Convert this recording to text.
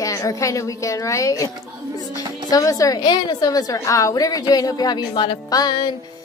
Or kind of weekend, right? Some of us are in and some of us are out. Whatever you're doing, hope you're having a lot of fun.